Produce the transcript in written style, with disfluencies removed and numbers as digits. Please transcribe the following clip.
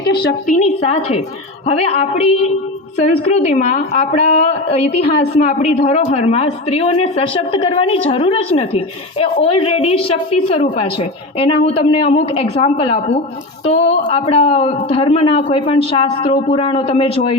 કે શક્તિની સાથે. હવે આપણી સંસ્કૃતિમાં, આપણા ઇતિહાસમાં, આપણી ધરોહરમાં સ્ત્રીઓને સશક્ત કરવાની જરૂર જ નથી. એ ઓલરેડી શક્તિ સ્વરૂપા છે. એના હું તમને અમુક એક્ઝામ્પલ આપું તો આપણા ધર્મના કોઈ પણ શાસ્ત્રો, પુરાણો તમે જોઈ.